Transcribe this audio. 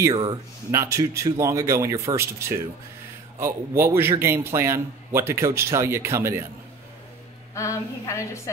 Here, not too long ago in your first of two, what was your game plan? What did Coach tell you coming in? He kind of just said